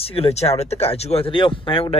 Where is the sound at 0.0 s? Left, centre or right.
Left.